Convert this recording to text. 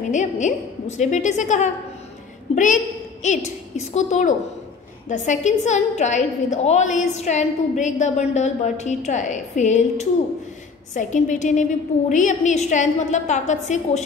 ने अपने दूसरे बेटे से कहा, "Break it, इसको तोड़ो। The second son tried with all his strength to break the bundle, but he failed too. Second बेटे ने भी पूरी अपनी स्ट्रेंथ, मतलब ताकत से कोशिश।